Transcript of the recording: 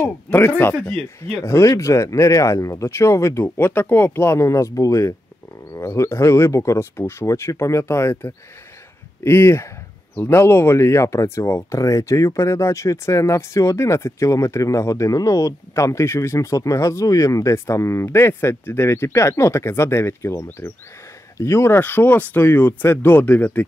Ну, Тридцятка. 30 є. Глибше нереально. До чого веду? От такого плану у нас були глибокорозпушувачі, пам'ятаєте? І на Ловолі я працював третьою передачею, це на всю 11 км на годину. Ну, там 1800 ми газуємо, десь там 10, 9,5, ну таке за 9 км. Юра шостою, це до 9.